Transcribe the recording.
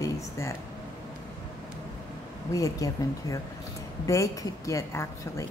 That we had given to, they could get actually.